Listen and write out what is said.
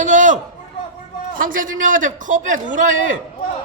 형! 황세준 형한테 cutback 오라 해.